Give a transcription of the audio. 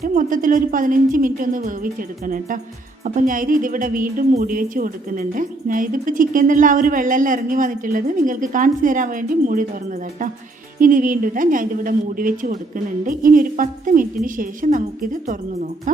മൊത്തത്തിലൊരു 15 മിനിറ്റ് ഒന്ന് വേവിച്ചെടുക്കണം കേട്ടോ. അപ്പോൾ ഞാൻ ഇതിവിടെ വീണ്ടും മൂടി വെച്ച് കൊടുക്കുന്നുണ്ട്. ഞാൻ ഇതിപ്പോൾ ചിക്കനുള്ള ആ ഒരു വെള്ളമെല്ലാം ഇറങ്ങി വന്നിട്ടുള്ളത് നിങ്ങൾക്ക് കാണിച്ചു തരാൻ വേണ്ടി മൂടി തുറന്നത് കേട്ടോ. ഇനി വീണ്ടും ഇതാ ഞാൻ ഇതിവിടെ മൂടി വെച്ച് കൊടുക്കുന്നുണ്ട്. ഇനി ഒരു 10 മിനിറ്റിന് ശേഷം നമുക്കിത് തുറന്ന് നോക്കാം.